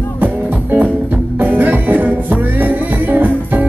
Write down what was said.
Train, train.